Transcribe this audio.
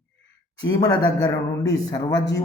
చీమల దగ్గర నుండి సర్వజీవులు.